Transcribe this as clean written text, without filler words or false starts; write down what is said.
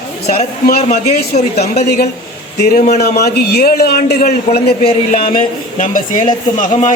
சரத்குமார் மகேஸ்வரி தம்பதிகள் திருமணமாகி 7 ஆண்டுகள் குழந்தை பேர் இல்லாமல் நம்ம சேலத்து மகமாய்.